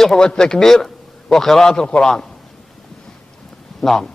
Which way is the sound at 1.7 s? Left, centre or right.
Left.